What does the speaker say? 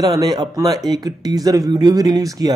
ने अपना एक टीजर वीडियो भी रिलीज किया।